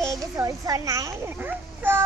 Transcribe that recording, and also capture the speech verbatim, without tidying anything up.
Age is also nine. So.